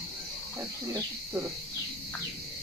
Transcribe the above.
Hep сүйлөшүп туруп.